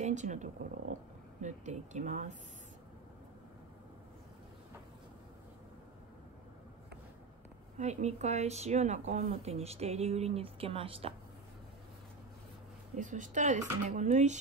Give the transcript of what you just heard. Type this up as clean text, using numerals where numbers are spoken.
センチのところを縫っていきます。はい、見返しを中表にして襟ぐりにつけました。で、そしたらですね、この縫い